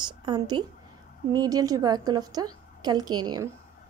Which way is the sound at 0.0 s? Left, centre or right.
Centre.